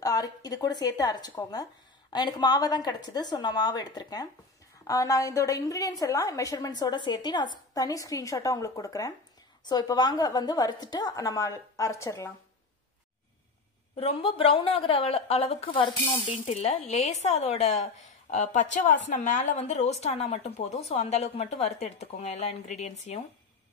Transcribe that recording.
இது கூட சேர்த்து அரைச்சிக்கோங்க. எனக்கு மாவை தான் கிடச்சிது, ஸோ நான் மாவு எடுத்திருக்கேன். நான் இதோட இன்க்ரீடியன்ஸ் எல்லாம் மெஷர்மெண்ட்ஸோட சேர்த்து நான் தனி ஸ்க்ரீன்ஷாட்டாக உங்களுக்கு கொடுக்குறேன். ஸோ இப்போ வாங்க வந்து வறுத்துட்டு நம்ம அரைச்சிடலாம். ரொம்ப ப்ரௌன் ஆகிற அளவுக்கு வறுக்கணும் அப்படின்ட்டு இல்லை, லேசாக அதோட பச்சை வாசனை மேலே வந்து ரோஸ்ட் ஆனால் மட்டும் போதும். ஸோ அந்த அளவுக்கு மட்டும் வறுத்து எடுத்துக்கோங்க எல்லா இன்க்ரீடியன்ஸையும்.